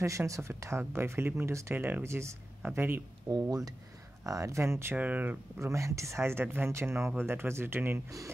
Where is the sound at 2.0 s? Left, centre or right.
Right.